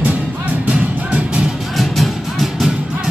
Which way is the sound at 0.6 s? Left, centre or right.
Centre.